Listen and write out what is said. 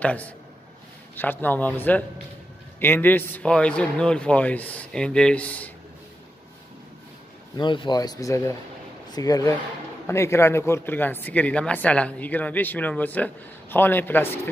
Shartnomamizda NDS foizi 0%, NDS 0% bizada sigirni mana ekranda ko'rib turgan sigiringlar masalan 25 million bo'lsa, xohlang plastikda.